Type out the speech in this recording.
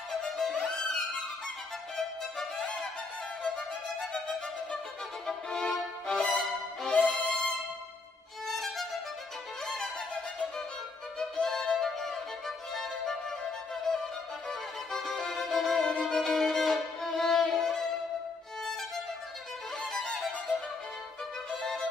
(no speech)